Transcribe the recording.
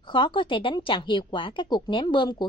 khó có thể đánh chặn hiệu quả các cuộc ném bom của.